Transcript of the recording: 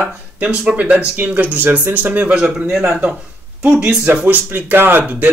Temos propriedades químicas dos arsenos, também vais aprender lá. Então, tudo isso já foi explicado.